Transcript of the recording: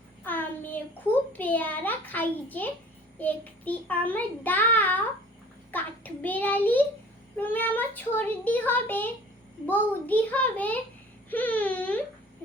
আমি খুব পেয়ারা খাই যে, একটি আমার দাও। কাঠবেড়ালি, তুমি আমার সর্দি হবে, বৌদি হবে। হুম।